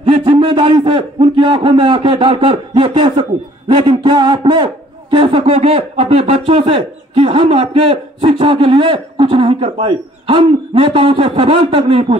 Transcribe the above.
ये जिम्मेदारी से उनकी आंखों में आंखें डालकर ये कह सकूं। लेकिन क्या आप लोग कह सकोगे अपने बच्चों से कि हम आपके शिक्षा के लिए कुछ नहीं कर पाए, हम नेताओं से सवाल तक नहीं पूछ।